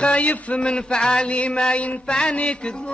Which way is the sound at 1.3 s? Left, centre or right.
Left.